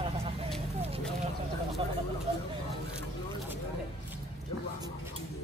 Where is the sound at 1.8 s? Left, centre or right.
Centre.